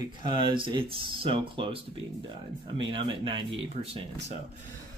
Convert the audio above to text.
Because it's so close to being done. I mean, I'm at 98%, so.